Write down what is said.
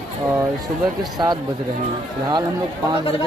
और सुबह के 7 बज रहे हैं। फिलहाल हम लोग 5 बजे।